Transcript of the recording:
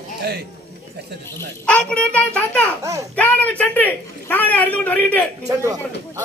அப்படி இருந்தால் தாத்தா காணவே சென்று நானே அறிந்து கொண்டு வருகின்றேன். சென்று வா.